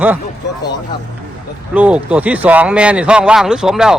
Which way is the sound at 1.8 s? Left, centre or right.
Centre.